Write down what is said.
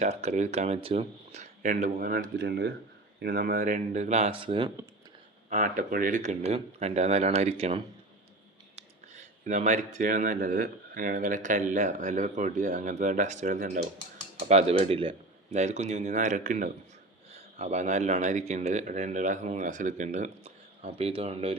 ശർക്കര ഉരുക്കാൻ വെച്ചു. 2-3 എടുത്തിട്ടുണ്ട്. പിന്നെ നമ്മൾ 2 ഗ്ലാസ് ആട്ടപ്പൊടി എടുക്കുന്നുണ്ട്. അതിന്റെ നല്ലോണം അരിക്കണം. ഇത് നമ്മൾ അരിച്ചാണ് നല്ലത്. അങ്ങനെ വല്ല കല്ല വല്ല പൊടിയോ അങ്ങനത്തെ ഡസ്റ്റുകളൊക്കെ ഉണ്ടാവും. അപ്പോൾ അത് പെടില്ല. എന്തായാലും കുഞ്ഞു കുഞ്ഞു നാരൊക്കെ ഉണ്ടാവും. അപ്പോൾ അത് നല്ലോണം അരിക്കുന്നുണ്ട്. 2 ഗ്ലാസ് 3 ഗ്ലാസ് എടുക്കുന്നുണ്ട്. അപ്പോൾ ഇതുകൊണ്ട്.